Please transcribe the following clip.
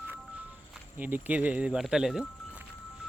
ఈ డిక్కీ ఇది పడతలేదు.